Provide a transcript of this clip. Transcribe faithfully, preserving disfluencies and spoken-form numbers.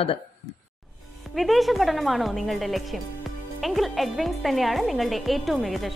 വിദേശ പഠനമാണോ നിങ്ങളുടെ ലക്ഷ്യം? എങ്കിൽ എഡ്വിങ്സ് തന്നെയാണ് നിങ്ങളുടെ ഏറ്റവും മികച്ച.